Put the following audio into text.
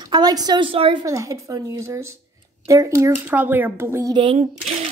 I'm like so sorry for the headphone users. Their ears probably are bleeding.